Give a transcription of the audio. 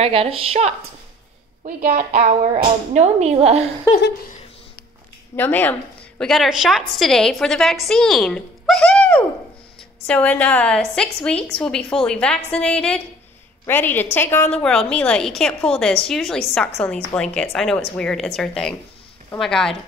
I got a shot. We got our, no Meela. No ma'am. We got our shots today for the vaccine. Woohoo! So in 6 weeks, we'll be fully vaccinated, ready to take on the world. Meela, you can't pull this. She usually sucks on these blankets. I know it's weird. It's her thing. Oh my God.